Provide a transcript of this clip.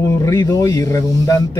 Aburrido y redundante.